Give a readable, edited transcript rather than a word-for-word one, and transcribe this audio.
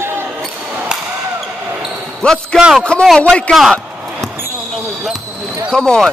Let's go. Come on, wake up. Come on.